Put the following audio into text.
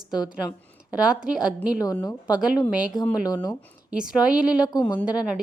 స్తోత్రం. రాత్రి అగ్నిలోను పగలు మేఘములోను ఇశ్రాయేలీయులకు ముందర.